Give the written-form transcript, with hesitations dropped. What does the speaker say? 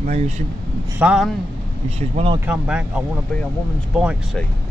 He said, son, he says, when I come back, I want to be a woman's bike seat.